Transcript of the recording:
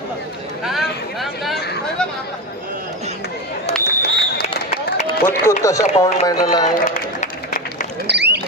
उत्कृष्ट अशा पॉईंट मिळालेला आहे.